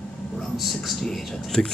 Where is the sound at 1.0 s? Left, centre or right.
Centre.